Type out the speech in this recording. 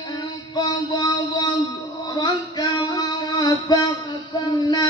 anqadha dhahraka wa rafa'na.